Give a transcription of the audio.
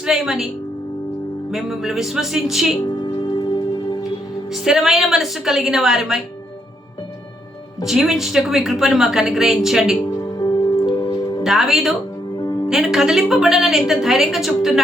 ఆశ్రయమని మేము మిమ్మల్ని విశ్వసించి స్థిరమైన మనస్సు కలిగిన వారిమై జీవించుటకు మీ కృపను మాకు అనుగ్రహించండి. దావీదు నేను కదిలింపబడనని ఎంత ధైర్యంగా చెప్తున్నాడు.